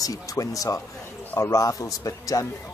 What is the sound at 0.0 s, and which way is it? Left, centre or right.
A man's voice, left.